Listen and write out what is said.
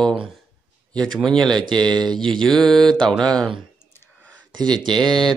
Giờ chúng mình nhớ là chế dư dư tàu nữa thì chế.